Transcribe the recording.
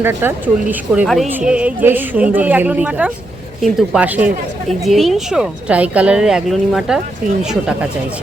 40 করে বলছিল। বেশ সুন্দর হেলদি গাছ, কিন্তু পাশের এই যে 300 ট্রাই কালারের অ্যাগ্লোনিমাটা 300 টাকা চাইছে।